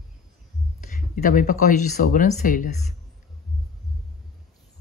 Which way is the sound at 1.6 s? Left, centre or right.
Left.